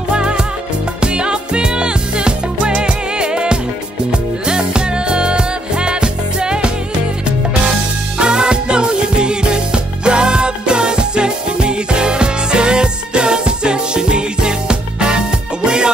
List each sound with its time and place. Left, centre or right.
0.1 s music: right
8.2 s music: right